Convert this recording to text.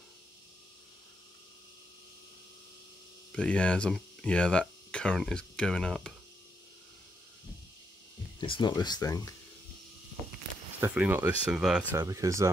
But yeah, that current is going up. It's not this thing. It's definitely not this inverter because